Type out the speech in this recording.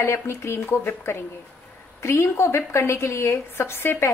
पहले अपनी क्रीम को व्हिप करेंगे। क्रीम को व्हिप करने के लिए सबसे पहले।